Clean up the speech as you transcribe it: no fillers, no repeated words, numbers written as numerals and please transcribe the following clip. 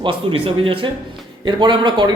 বাস্তুর হিসাবেই আছে। এরপরে আমরা